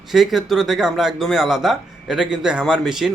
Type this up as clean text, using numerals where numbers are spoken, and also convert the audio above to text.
সেই ক্ষেত্র থেকে আমরা একদমই আলাদা। এটা কিন্তু হ্যামার মেশিন।